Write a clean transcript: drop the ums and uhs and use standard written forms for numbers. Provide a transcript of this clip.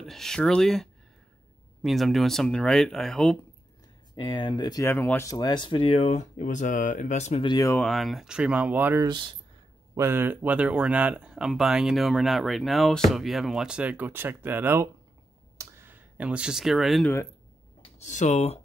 Surely means I'm doing something right, I hope. And if you haven't watched the last video, it was an investment video on Tremont Waters, whether or not I'm buying into him or not right now. So if you haven't watched that, go check that out. And let's just get right into it. So